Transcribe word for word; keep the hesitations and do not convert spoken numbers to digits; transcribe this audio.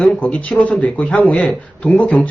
거기 칠 호선도 있고 향후에 동부경전